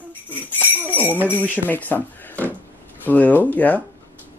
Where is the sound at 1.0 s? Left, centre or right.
Right.